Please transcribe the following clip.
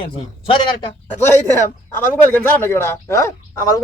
ছয় দিন আরেকটা। এই দেম আমার মোবাইল গেম জানাম নাকি ওরা? হ্যাঁ, আমার।